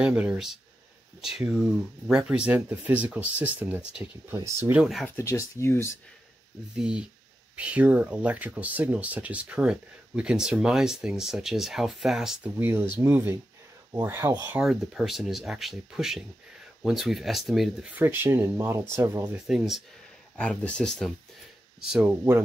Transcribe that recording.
Parameters to represent the physical system that's taking place. So we don't have to just use the pure electrical signals such as current. We can surmise things such as how fast the wheel is moving or how hard the person is actually pushing once we've estimated the friction and modeled several other things out of the system. So what I'm